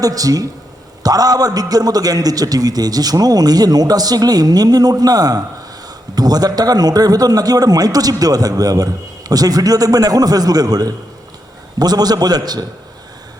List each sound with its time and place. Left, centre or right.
0.0 s a man's voice: right